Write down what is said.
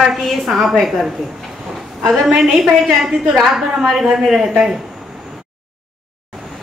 कि ये सांप है करके। अगर मैं नहीं पहचानती तो रात भर हमारे घर में रहता है।